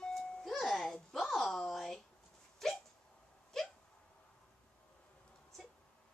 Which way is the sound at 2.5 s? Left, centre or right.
Centre.